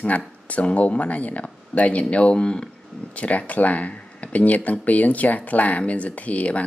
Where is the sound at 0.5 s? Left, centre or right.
Left.